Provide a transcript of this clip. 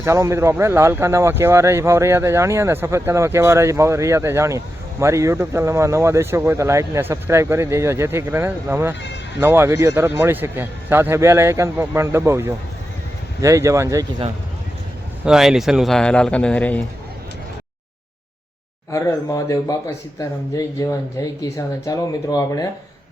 ચાલો મિત્રો, આપણે લાલ કાંદામાં કેવા હરાજી ભાવ રહ્યા તે જાણીએ અને સફેદ કાંદામાં કેવા હરાજી ભાવ રહ્યા તે જાણીએ. મારી યુટ્યુબ ચેનલમાં નવા દર્શકો હોય તો લાઇકને સબસ્ક્રાઈબ કરી દેજો, જેથી કરીને તમને નવા વિડીયો તરત મળી શકે. સાથે બેલ આઇકન પણ દબાવજો. જય જવાન, જય કિસાન. હા, એલી સલ્લું થાય લાલ કાંદા રહી. હર હર મહાદેવ, બાપા સીતારામ, જય જવાન, જય કિસાન. ચાલો મિત્રો, આપણે.